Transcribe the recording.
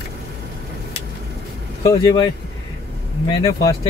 तो जी भाई मैंने फर्स्ट।